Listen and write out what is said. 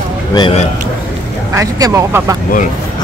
왜? 맛있게 먹어봐봐. 뭘?